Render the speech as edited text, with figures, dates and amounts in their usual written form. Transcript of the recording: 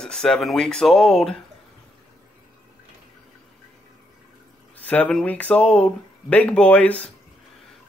At 7 weeks old. 7 weeks old. Big boys.